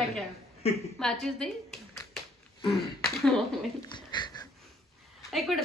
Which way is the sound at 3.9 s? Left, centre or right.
Centre.